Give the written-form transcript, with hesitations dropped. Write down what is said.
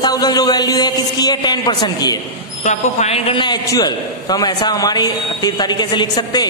1000 जो वैल्यू है किसकी है, 10% की है। तो आपको फाइंड करना है एक्चुअल। तो हम ऐसा हमारी तरीके से लिख सकते हैं।